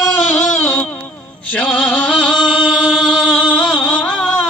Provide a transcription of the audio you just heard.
Shyam.